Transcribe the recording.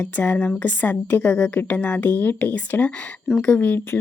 അച്ചാർ നമുക്ക് സദ്യക്കൊക്കെ കിട്ടുന്ന അതേ ടേസ്റ്റിൽ നമുക്ക് വീട്ടിൽ.